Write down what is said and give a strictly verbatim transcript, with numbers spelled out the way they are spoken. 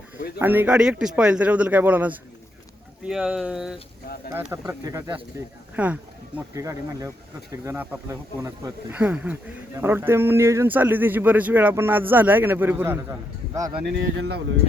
आणि गाडी एकटीच पाहिजे, त्याच्याबद्दल काय बोलायला आज? ती अं, काय आता प्रत्येकाची असते. हां. मोठी गाडी म्हणल्यावर प्रत्येक जण आपापल्या हुकूनच पळतोय. हां हां मला वाटतं नियोजन चालू आहे त्याची बरेच वेळा, पण आज झालं आहे का नाही परिपूर्ण? झालं झालं, दादाने नियोजन लावलं.